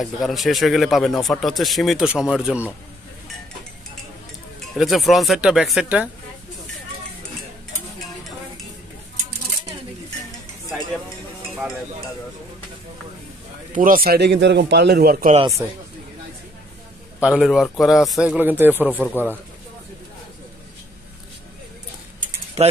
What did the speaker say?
লাগবে, কারণ শেষ হয়ে গেলে পাবেন না। অফারটা হচ্ছে সীমিত সময়ের জন্য। এটা হচ্ছে ফ্রন্ট সাইডটা, ব্যাক সাইডটা। পুরো সাইডে কিন্তু এরকম পার্লের ওয়ার্ক করা আছে, পার্লের ওয়ার্ক করা আছে। এগুলো কিন্তু A4 করা।